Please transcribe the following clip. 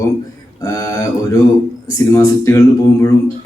ഓരോ സിനിമാ സെറ്റുകളിൽ പോകുമ്പോഴും.